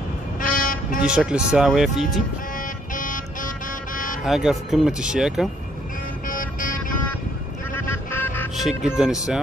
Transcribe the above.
دي شكل الساعة وهي في ايدي، حاجة في قمة الشياكة، شيك جدا الساعة.